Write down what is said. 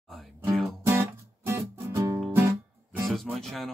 I'm Gil. This is my channel.